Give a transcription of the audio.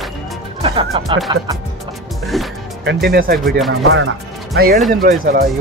Continuous ಆಗಿ ವಿಡಿಯೋನ ಮಾಡೋಣ. ನಾ ಹೇಳಿದ್ದೀನಿ ಬ್ರೋ ಈ ಸಲ.